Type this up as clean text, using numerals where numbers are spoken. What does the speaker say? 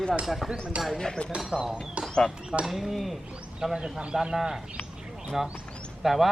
ที่เราจะขึ้นบันไดเนี่ยไปชั้นสอง ครับ ตอนนี้นี่กำลังจะทำด้านหน้าเนาะแต่ว่า